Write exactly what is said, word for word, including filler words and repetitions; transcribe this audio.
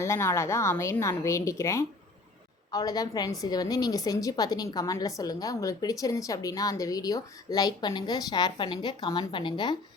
நாளாக தான் அமையும்னு நான் வேண்டிக்கிறேன். அவ்வளோதான் ஃப்ரெண்ட்ஸ். இது வந்து நீங்கள் செஞ்சு பார்த்து நீங்கள் கமெண்டில் சொல்லுங்கள். உங்களுக்கு பிடிச்சிருந்துச்சு அப்படின்னா அந்த வீடியோ லைக் பண்ணுங்கள், ஷேர் பண்ணுங்கள், கமெண்ட் பண்ணுங்கள்.